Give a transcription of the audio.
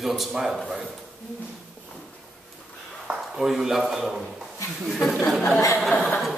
Don't smile, right? Or you laugh alone.